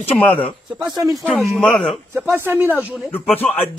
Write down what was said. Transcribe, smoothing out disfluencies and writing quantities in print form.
Tu es malade, hein? C'est pas 5000 francs la journée. Malade, hein? C'est pas 5000 la journée. Le patron a dit.